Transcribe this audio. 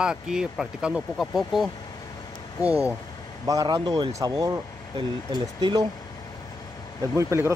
Aquí practicando poco a poco, va agarrando el sabor, el estilo. Es muy peligroso.